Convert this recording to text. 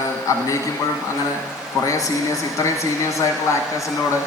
അഭിനയിക്കുമ്പോഴും അങ്ങനെ കുറേ സീനിയേഴ്സ്, ഇത്രയും സീനിയേഴ്സ് ആയിട്ടുള്ള ആക്ടേഴ്സിനോട്.